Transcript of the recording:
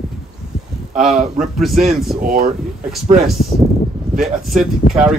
Represents or express the ascetic.